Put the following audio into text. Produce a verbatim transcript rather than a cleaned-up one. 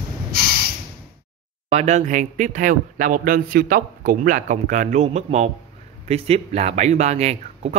Và đơn hàng tiếp theo là một đơn siêu tốc cũng là cồng kềnh luôn, mức một. Phí ship là bảy mươi ba ngàn, cũng không.